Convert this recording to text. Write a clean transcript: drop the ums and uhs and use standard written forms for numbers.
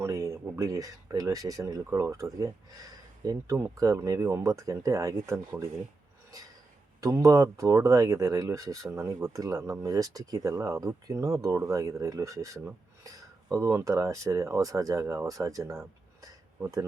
ನೋಡಿ, Hubli railway station ಇಳ್ಕೊಳ್ಳೋ ಅಷ್ಟೊತ್ತಿಗೆ 8:45, may be 9 ಗಂಟೆ ಆಗಿತ್ತು ಅಂದ್ಕೊಂಡಿದ್ದೀನಿ. ತುಂಬ ದೊಡ್ಡದಾಗಿದೆ ರೈಲ್ವೆ ಸ್ಟೇಷನ್. ನನಗೆ ಗೊತ್ತಿಲ್ಲ, ನಮ್ಮ ಮೆಜೆಸ್ಟಿಕ್ ಇದೆಲ್ಲ, ಅದಕ್ಕಿಂತ ದೊಡ್ಡದಾಗಿದೆ ರೈಲ್ವೆ ಸ್ಟೇಷನ್ನು. ಅದು ಒಂಥರ ಆಶ್ಚರ್ಯ, ಹೊಸ ಜಾಗ, ಹೊಸ ಜನ ಮತ್ತು.